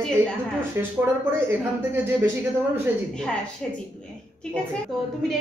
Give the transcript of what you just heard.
এই দুটো শেষ করার পরে এখান থেকে যে বেশি খেতে পারবে সে জিতবে। হ্যাঁ, সে জিতবে। ঠিক আছে, তো তুমি।